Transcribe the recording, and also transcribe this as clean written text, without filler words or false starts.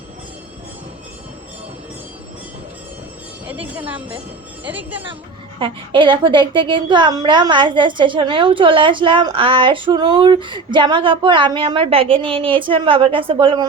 এদিক দিয়ে নামবে, এদিক দিয়ে নামো। হ্যাঁ, এই দেখো দেখতে কিন্তু আমরা মাঝদা স্টেশনেও চলে আসলাম। আর সুনুর জামা কাপড় আমি আমার ব্যাগে নিয়ে নিয়েছিলাম, বাবার কাছে বললাম।